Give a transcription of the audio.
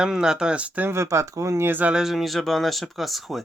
Natomiast w tym wypadku nie zależy mi, żeby one szybko schły.